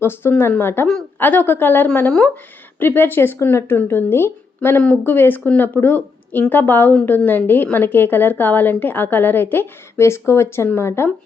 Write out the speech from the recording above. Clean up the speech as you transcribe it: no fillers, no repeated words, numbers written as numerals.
వస్తుందన్నమాట. అదొక కలర్ మనము ప్రిపేర్ చేసుకున్నట్టు ఉంటుంది. మనం ముగ్గు వేసుకున్నప్పుడు ఇంకా బాగుంటుందండి. మనకి ఏ కలర్ కావాలంటే ఆ కలర్ అయితే వేసుకోవచ్చు అనమాట.